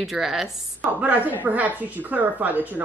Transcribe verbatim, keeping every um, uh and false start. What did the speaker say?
Dress. Oh, but I think perhaps you should clarify that you're not.